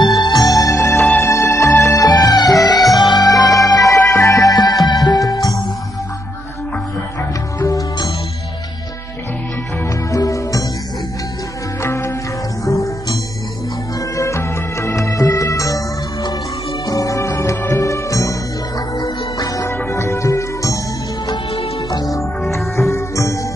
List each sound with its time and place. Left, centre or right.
0.2 s music: left
2.0 s music: left
4.0 s music: left
10.1 s music: left
11.8 s music: left
22.5 s music: left